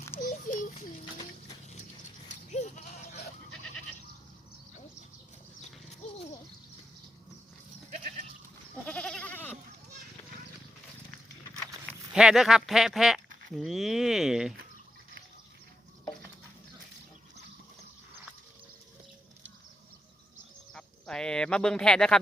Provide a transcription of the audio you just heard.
แพะเด้อครับ แพะ แพะ นี่ ครับ ไปมาเบิ่งแพะเด้อครับ